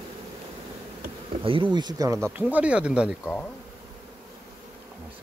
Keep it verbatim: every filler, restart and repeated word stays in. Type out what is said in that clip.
아, 이러고 있을 게 아니라 나 통과를 해야 된다니까. 가만있어.